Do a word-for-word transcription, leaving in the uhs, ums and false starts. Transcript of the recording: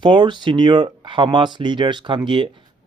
Four senior Hamas leaders khan ke.